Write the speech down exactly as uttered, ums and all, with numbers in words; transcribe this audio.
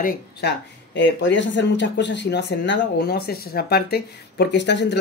O sea, eh, podrías hacer muchas cosas si no haces nada o no haces esa parte porque estás entre